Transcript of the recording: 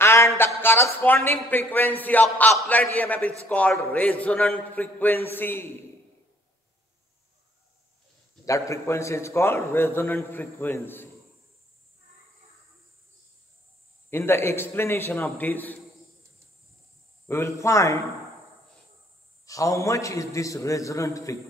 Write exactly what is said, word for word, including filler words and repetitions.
And the corresponding frequency of applied E M F is called resonant frequency. That frequency is called resonant frequency. In the explanation of this, we will find how much is this resonant frequency.